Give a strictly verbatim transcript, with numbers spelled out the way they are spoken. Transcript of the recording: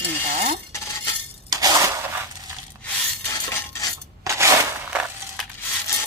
입니다.